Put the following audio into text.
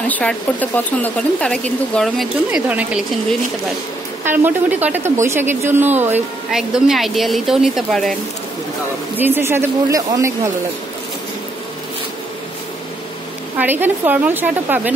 Shirt পরতে পছন্দ করেন তারা কিন্তু গরমের জন্য এই ধরনের কালেকশনগুলি নিতে পারেন। আর মোটামুটি কটা তো বৈশাখের জন্য একদমই আইডিয়াল, এটাও নিতে পারেন। জিন্সের সাথে পরলে অনেক ভালো লাগবে। আর এখানে ফর্মাল শার্টও পাবেন।